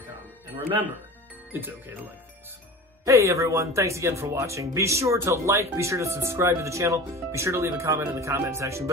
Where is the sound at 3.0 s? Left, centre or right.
Centre.